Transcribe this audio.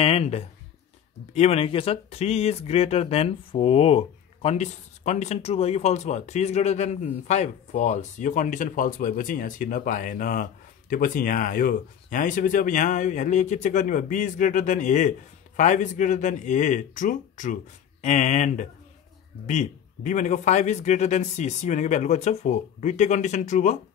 End ए भनेको के छ? 3 is greater than 4। Condition true भयो कि फल्स भयो? 3 is greater than 5, false। Yo condition falls भएपछि यहाँ छिर्न पाएन। त्यो पछि यहाँ आयो। यहाँ आइसकेपछि अब यहाँ आयो, यहाँले के चेक गर्ने भयो? B is greater than A, 5 is greater than A, true, true। And B, B भनेको 5 is greater than C, C भनेको भ्यालु कति छ? 4। दुइटै कन्डिसन ट्रु भयो।